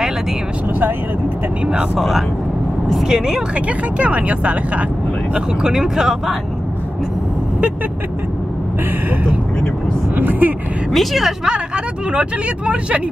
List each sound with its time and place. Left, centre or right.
2.0 s speech: centre
3.5 s speech: right
5.3 s speech: centre
10.1 s speech: right
10.9 s speech: centre
11.4 s speech: centre